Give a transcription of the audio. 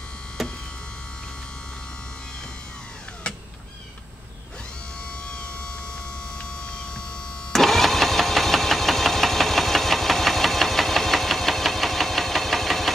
(no speech)